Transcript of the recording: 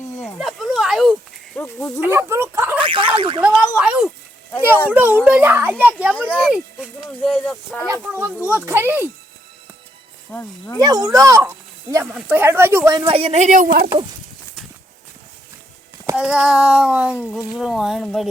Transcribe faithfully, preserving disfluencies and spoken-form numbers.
લે પેલું આયું. શું કૂતરું? અલ્યા, પેલું કાળા કાળા લુગડા વાળું આયું. લે ઉડો ઉડો, લે અલ્યા ગેમરજી. કૂતરું છે તો. અલ્યા, પણ આમ જુઓ તો ખરી. લે ઉડો. લે, મન તો હેડવા જો, ગોઈન વાજે નહીં રેવું માર તો. અલા, કૂતરું વાણ પડી.